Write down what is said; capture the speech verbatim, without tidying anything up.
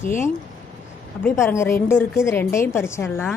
அப்படியே பாருங்கள், ரெண்டு இருக்குது, இது ரெண்டையும் பறிச்சிடலாம்.